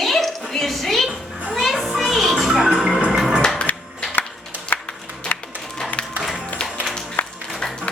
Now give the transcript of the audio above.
Біжить лисичка.